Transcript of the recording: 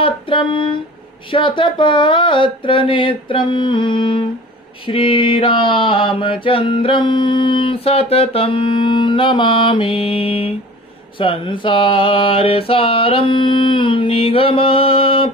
शतपत्रनेत्रं श्रीरामचन्द्रं सततं नमामि। संसारसारं निगम।